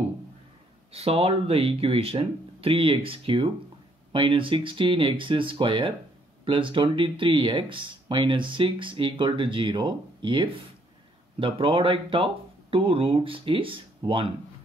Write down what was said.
Solve the equation 3x cube minus 16x square plus 23x minus 6 equal to 0 if the product of two roots is 1.